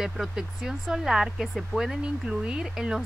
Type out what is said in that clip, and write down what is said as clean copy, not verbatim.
De protección solar que se pueden incluir en los